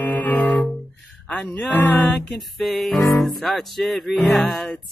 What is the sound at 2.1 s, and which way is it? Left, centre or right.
Music, centre.